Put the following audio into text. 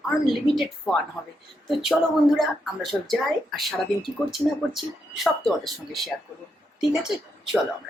Unlimited fun হবে। তো চলো বন্ধুরা, আমরা সব যাই আর সারাদিন কি করছি না করছি সব তোমাদের সঙ্গে শেয়ার করবো, ঠিক আছে? চলো আমরা।